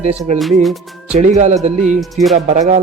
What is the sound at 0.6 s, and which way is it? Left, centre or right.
Speech, centre.